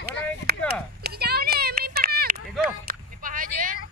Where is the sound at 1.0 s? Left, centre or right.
Right.